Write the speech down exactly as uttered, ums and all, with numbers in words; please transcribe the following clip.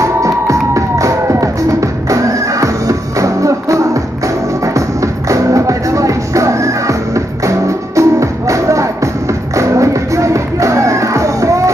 Давай, давай, еще. Вот так. Ой-ой-ой-ой-ой.